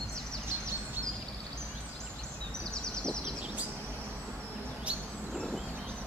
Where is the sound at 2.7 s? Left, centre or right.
Centre.